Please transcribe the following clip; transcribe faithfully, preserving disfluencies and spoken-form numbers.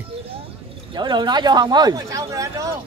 Giữa đường nói vô Hồng ơi.